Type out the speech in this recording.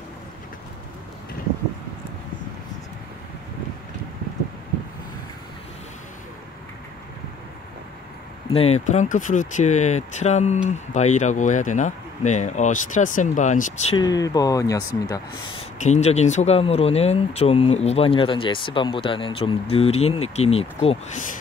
네, 프랑크푸르트의 트람바이라고 해야 되나? 네, Straßenbahn 17번이었습니다. 개인적인 소감으로는 좀 U-Bahn이라든지 S-Bahn보다는 좀 느린 느낌이 있고,